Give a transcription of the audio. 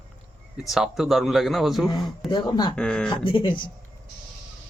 এই চাপতেও দারুণ লাগে না বাজু? দেখো না। হ্যাঁ। হাতের।